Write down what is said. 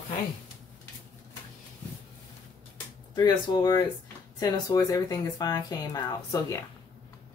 Okay. Three of Swords, Ten of Swords, everything is fine came out. So yeah.